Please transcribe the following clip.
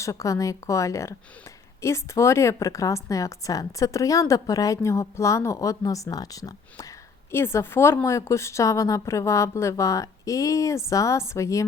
Вишуканий колір і створює прекрасний акцент. Це троянда переднього плану однозначно. І за формою куща вона приваблива, і за своїм